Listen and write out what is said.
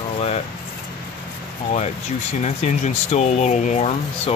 All that juiciness. The engine's still a little warm, so